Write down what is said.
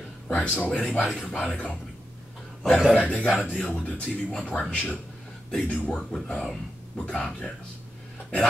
Right. So anybody can buy the company. Matter of fact, they got a deal with the TV One partnership. They do work with Comcast. And